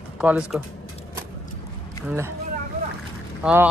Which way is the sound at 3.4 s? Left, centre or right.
Centre.